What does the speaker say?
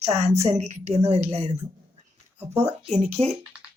Chance എനിക്ക് കിട്ടിയെന്ന് വരില്ലായിരുന്നു. അപ്പോൾ എനിക്ക്.